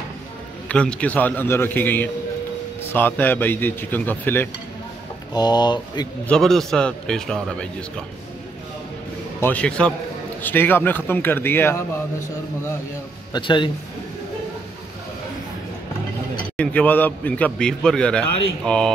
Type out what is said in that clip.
Crunch के साथ अंदर रखी गई हैं। साथ है भाई जी चिकन का फिले और एक ज़बरदस्त सा टेस्ट आ रहा है भाई जी इसका। और शेख साहब स्टेक आपने ख़त्म कर दिया है। क्या बात है सर, मज़ा आ गया। अच्छा जी, इनके बाद अब इनका बीफ बर्गर है और।